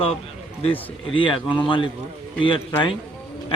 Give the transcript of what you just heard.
Of this area, Banamalipur, we are trying.